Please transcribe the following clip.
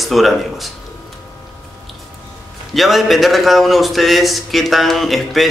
Textura, amigos. Ya va a depender de cada uno de ustedes qué tan espeso.